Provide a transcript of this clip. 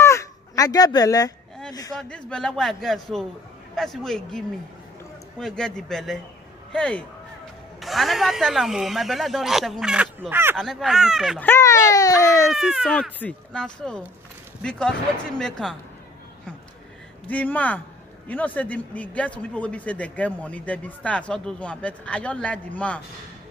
I get belle. Because this belle wey I get so, person wey give me, wey get the belle. Hey, I never tell am o, my belle don reach 7 months plus. I never even tell am. Hey, see something. Na so, because wetin make am? The man, you know say the get some people wey be say they get money, they be stars, all those ones. But I just like the man.